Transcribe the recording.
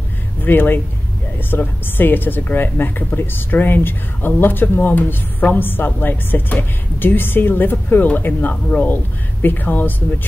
Really sort of see it as a great mecca, but it's strange. A lot of Mormons from Salt Lake City do see Liverpool in that role because the